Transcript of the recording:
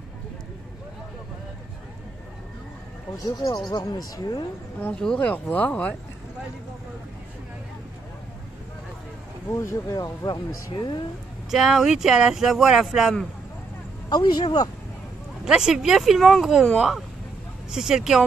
Bonjour et au revoir, monsieur. Bonjour et au revoir, ouais. Bonjour et au revoir, monsieur. Tiens, oui, tiens, là, je la vois, la flamme. Ah oui, je vois. Là, c'est bien filmé en gros, moi. C'est celle qui est en